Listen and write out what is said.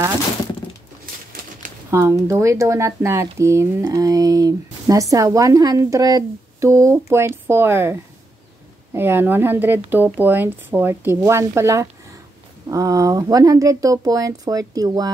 Ang doughy donut natin ay nasa 102.4. Ayan, 102.41 pala. 102.41.